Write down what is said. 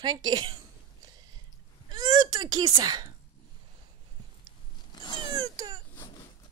Frankie. Ut och kissa! Ut.